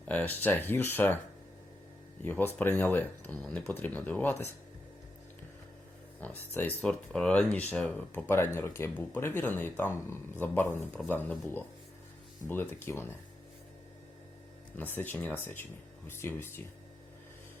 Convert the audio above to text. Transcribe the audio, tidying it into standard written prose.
Ще гірше його сприйняли, тому не потрібно дивуватись. Ось цей сорт раніше, попередні роки був перевірений, і там з забарвленням проблем не було. Були такі вони. Насичені, насичені, густі, густі.